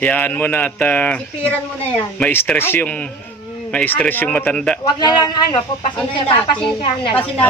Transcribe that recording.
Hayaan mo na at Sipiran mo na yan. May stress yung matanda. Wag na lang ano, papasensyahan na lang. Kasi.